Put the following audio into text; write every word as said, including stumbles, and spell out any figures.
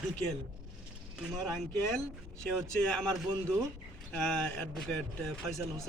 Uncle, তোমার uncle, সে হচ্ছে আমার বন্ধু অ্যাডভোকেট ফয়সাল হোসেন।